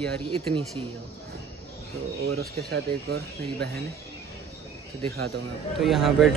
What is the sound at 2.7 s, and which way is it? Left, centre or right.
Speech, right.